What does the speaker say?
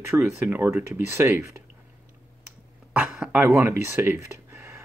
Truth in order to be saved. I want to be saved.